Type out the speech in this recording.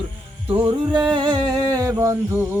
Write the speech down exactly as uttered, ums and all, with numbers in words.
তোর রে বন্ধু।